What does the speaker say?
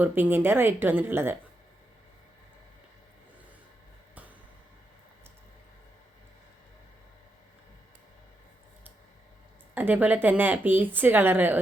പിങ്കിന്റെ rate വന്നിട്ടുള്ളത്. അതേപോലെ തന്നെ പീച്ച് കളറ്.